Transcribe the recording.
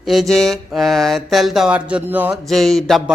এই যে তেল দেওয়ার জন্য যেই ডাব্বা।